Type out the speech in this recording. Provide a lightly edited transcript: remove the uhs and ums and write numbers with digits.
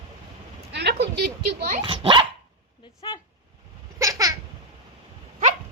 আমরা খুব জুজ্জু বল। স্যার।